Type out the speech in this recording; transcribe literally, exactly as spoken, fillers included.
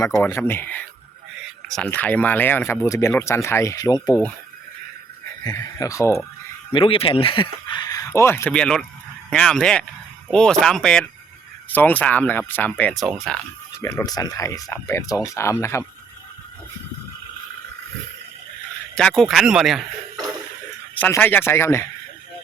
มาก่อนครับนี่ สันไทยมาแล้วนะครับ ดูทะเบียนรถสันไทยหลวงปู่ โอ้โหไม่รู้กี่แผ่น โอ้ยทะเบียนรถงามแท้โอ้สามแปด สองสามนะครับสามแปดสองสามทะเบียนรถสันไทยสามแปดสองสามนะครับ จากคู่ขันบ่เนี่ย สันไทยจากไสครับเนี่ย